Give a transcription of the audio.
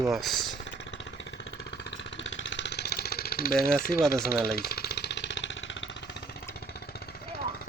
মাছ ব্যাঙাচি বাদাছে মেলাই।